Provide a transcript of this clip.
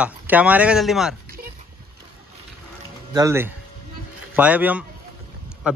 क्या मारेगा? जल्दी मार, जल्दी भाई। अभी हम।